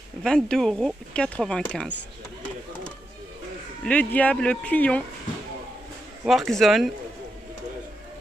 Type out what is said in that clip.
22,95 €. Le Diable Plion Workzone.